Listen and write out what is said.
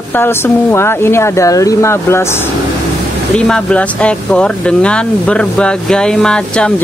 Total semua ini ada 15 ekor dengan berbagai macam.